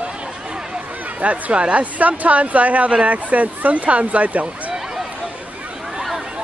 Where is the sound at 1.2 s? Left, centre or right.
Right.